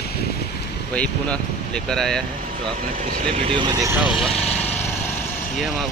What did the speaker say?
वही पुनः लेकर आया है, जो आपने पिछले वीडियो में देखा होगा। ये हम।